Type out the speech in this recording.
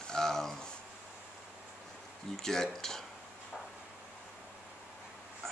You get.